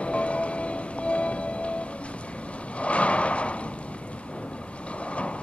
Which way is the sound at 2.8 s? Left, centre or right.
Left.